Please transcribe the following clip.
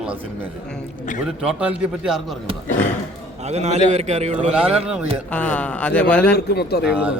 സിനിമയിൽ ഒരു ടോട്ടാലിറ്റിയെ പറ്റി ആർക്കും അറിഞ്ഞൂടാ. ആകെ നാല് പേർക്ക് അറിയുള്ളൂ. ലാലേട്ടനെ അറിയാം. അതേപോലെ തന്നെ. മൊത്തം അറിയുള്ളൂ.